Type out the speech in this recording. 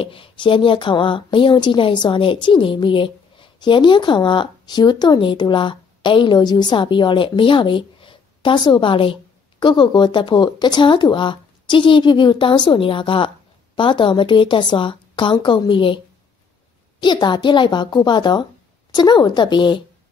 ရဲမြတ်ခေါင်အားမယုံကြည်နိုင်စွာနဲ့ကြည့်နေမိတယ်။ရဲမြတ်ခေါင်ကယူသွတ်နေသူလား။အဲ့လိုယူဆပြီးတော့လည်းမရပေ။ဒါဆိုပါလေကိုကိုကိုတတ်ဖို့တခြားသူအားကြည်ကြည်ဖြူဖြူတောင်းဆိုနေတာကဘာတော်မတွေးတတ်စွာခေါင်းကုတ်မိတယ်။ပြစ်တာပြစ်လိုက်ပါကိုပါတော့ကျွန်တော်ကိုတက်ပြီး။